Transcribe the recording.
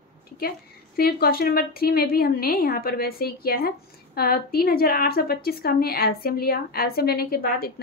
ठीक है। फिर क्वेश्चन नंबर 3 में भी हमने यहाँ पर वैसे ही किया है। 3825 का हमने एलसीएम लिया, एलसीएम लेने के बाद इतना।